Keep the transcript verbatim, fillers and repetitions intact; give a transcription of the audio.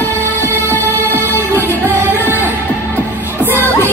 We get better. Tell me.